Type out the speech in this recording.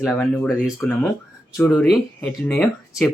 అవన్నీ కూడా తీసుకున్నాము. చూడురి ఎట్లున్నాయో చెప్పు.